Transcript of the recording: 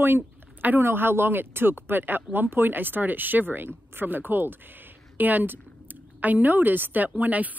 I don't know how long it took, but at one point I started shivering from the cold. And I noticed that when I